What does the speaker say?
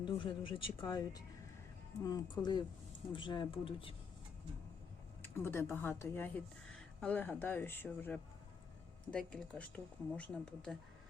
Дуже-дуже чекають, коли вже буде багато ягід. Але гадаю, що вже декілька штук можна буде.